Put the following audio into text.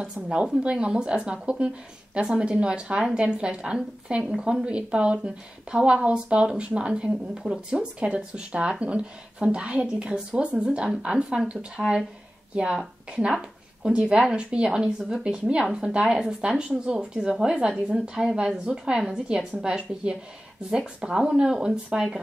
Zum Laufen bringen. Man muss erstmal gucken, dass man mit den neutralen Dämmen vielleicht anfängt, ein Conduit baut, ein Powerhouse baut, um schon mal anfängt, eine Produktionskette zu starten. Und von daher, die Ressourcen sind am Anfang total, ja, knapp und die werden im Spiel ja auch nicht so wirklich mehr. Und von daher ist es dann schon so, auf diese Häuser, die sind teilweise so teuer. Man sieht ja zum Beispiel hier 6 braune und 2